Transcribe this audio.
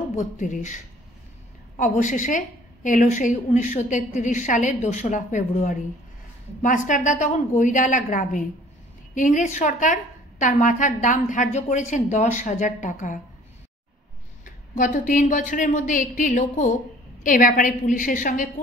32। অবশেষে এলো সেই 1933 সালের 2রা ফেব্রুয়ারি। মাস্টারদা তখন গৈরালা গ্রামে। ইংরেজ সরকার তার মাথার দাম ধার্য করেছেন 10,000 টাকা। গত 3 বছরের মধ্যে একটি লোকও এ ব্যাপারে পুলিশের সঙ্গে